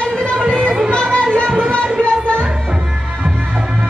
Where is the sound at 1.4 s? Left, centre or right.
Right.